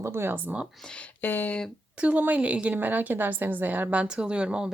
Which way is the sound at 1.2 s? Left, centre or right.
Left.